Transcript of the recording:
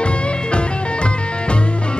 (no speech)